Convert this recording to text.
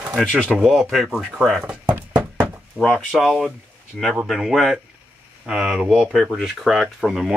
It's just the wallpaper's cracked. Rock solid. It's never been wet. The wallpaper just cracked from the